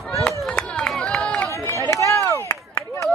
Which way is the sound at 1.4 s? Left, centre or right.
Left.